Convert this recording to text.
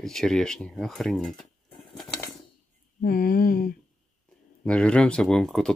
Черешни. Охренеть. Нажремся, будем какой-то.